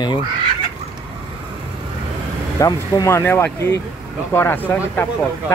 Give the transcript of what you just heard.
Viu? Estamos com o Manel aqui no coração de Itapoca.